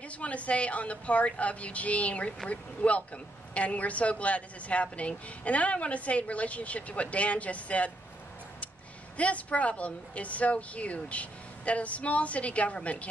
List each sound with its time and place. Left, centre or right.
0.2 s speech: left
9.1 s speech: left